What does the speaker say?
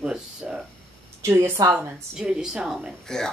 Was Julia Solomon's. Julia Solomon. Yeah.